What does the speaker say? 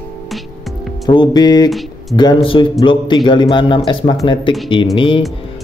Rubik GAN Swift Block 356S Magnetic ini